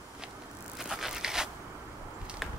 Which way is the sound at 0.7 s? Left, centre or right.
Centre.